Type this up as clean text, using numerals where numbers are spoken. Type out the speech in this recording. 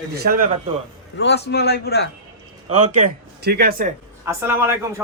বিশাল ব্যাপার তো। রসমালাই পুরা। ওকে, ঠিক আছে, আসসালামু আলাইকুম।